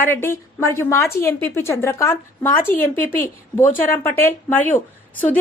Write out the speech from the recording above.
రెడ్డి మరియు మాజీ ఎంపీపీ చంద్రకాంత్, మాజీ ఎంపీపీ భోజారాం పటేల్ మరియు సుధీర్.